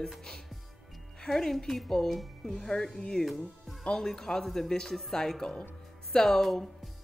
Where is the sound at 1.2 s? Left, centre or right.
Centre.